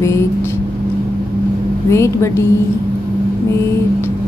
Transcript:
Wait, wait buddy, wait.